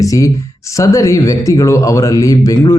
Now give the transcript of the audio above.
ಸದರಿ ವ್ಯಕ್ತಿಗಳು ಅವರಲ್ಲಿ ಬೆಂಗಳೂರು.